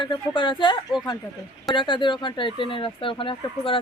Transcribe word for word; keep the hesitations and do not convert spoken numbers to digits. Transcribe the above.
একটা ফোকার আছে ওখানটাতে, ডাকাতের ওখানটায় ট্রেনের রাস্তায় ওখানে একটা ফোকার।